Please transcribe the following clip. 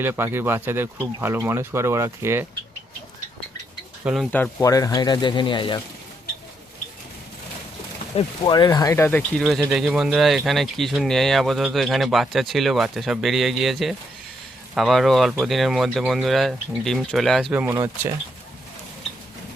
পাখির বাচ্চাদের খুব ভালো মানুষ করে ওরা খেয়ে। চলুন তার পরের হাঁড়িটা দেখে নেওয়া যাক। এই পরের হাঁড়িটাতে কী রয়েছে দেখি বন্ধুরা। এখানে কিছু নেই আপাতত, এখানে বাচ্চা ছিল, বাচ্চা সব বেরিয়ে গিয়েছে। আবারও অল্প দিনের মধ্যে বন্ধুরা ডিম চলে আসবে মনে হচ্ছে।